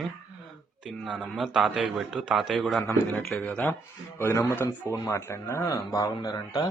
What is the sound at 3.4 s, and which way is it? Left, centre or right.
Speech, centre.